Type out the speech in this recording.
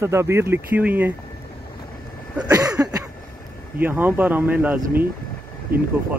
तदाबीर लिखी हुई हैं यहाँ पर, हमें लाजमी इनको।